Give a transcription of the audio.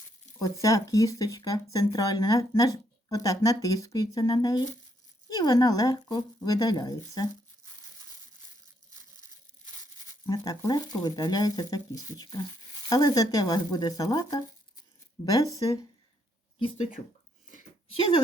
Оця кісточка центральна, отак натискується на неї, і вона легко видаляється. Отак легко видаляється ця кісточка. Але зате у вас буде салата без кісточок. Ще